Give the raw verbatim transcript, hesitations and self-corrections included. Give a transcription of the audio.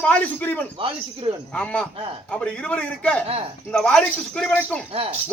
வாலி சுக்கிரீவன். வாலி சுக்கிரீவன். ஆமா. ஆ. அப்படி இருவரும் இருக்க ஆ. இந்த வாலிக்கு சுக்கிரீவனுக்கும் ஆ.